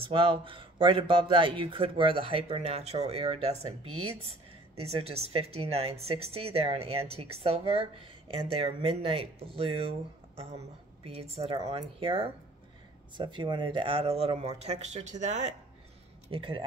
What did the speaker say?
As well. Right above that, you could wear the Hypernatural iridescent beads. These are just $59.60. They're on antique silver, and they are midnight blue beads that are on here. So if you wanted to add a little more texture to that, you could.